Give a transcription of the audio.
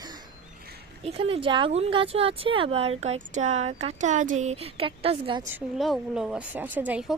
এখানে ড্রাগন গাছও আছে, আবার কয়েকটা কাটা যে ক্যাকটাস গাছগুলো ওগুলোও আছে। আচ্ছা যাই হোক।